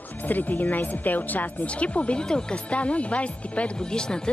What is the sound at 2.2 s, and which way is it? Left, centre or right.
Speech, centre.